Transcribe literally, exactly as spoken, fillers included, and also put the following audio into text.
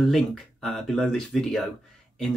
Link uh, below this video in